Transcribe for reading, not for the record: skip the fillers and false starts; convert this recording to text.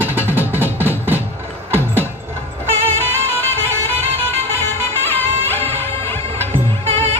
(no speech)